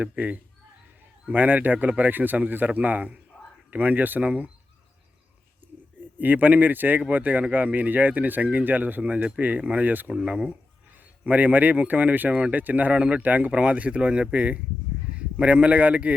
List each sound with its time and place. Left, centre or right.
0.0 s speech: right
1.3 s speech: right
4.3 s speech: right
6.1 s speech: right
10.1 s speech: centre
11.3 s speech: right
12.9 s speech: right